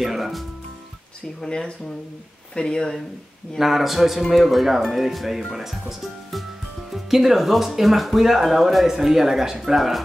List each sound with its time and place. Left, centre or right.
0.0 s music: centre
1.4 s speech: centre
3.5 s speech: centre